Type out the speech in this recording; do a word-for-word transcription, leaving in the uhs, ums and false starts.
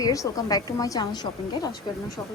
Viewers, welcome back to my channel Shopping Guide. আজকে আপনারা সকলে।